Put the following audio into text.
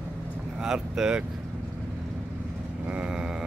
Артек.